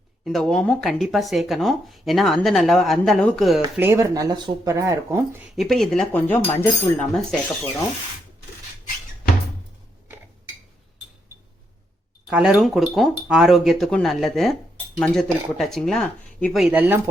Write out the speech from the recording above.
இந்த ஓமம் கண்டிப்பாக சேர்க்கணும். ஏன்னா அந்த அளவுக்கு ஃப்ளேவர் நல்லா சூப்பராக இருக்கும். இப்போ இதில் கொஞ்சம் மஞ்சத்தூள் நாம சேர்க்க போகிறோம். கலரும் கொடுக்கும், ஆரோக்கியத்துக்கும் நல்லது. மஞ்சத்தூள் போட்டாச்சுங்களா? இப்போ இதெல்லாம்.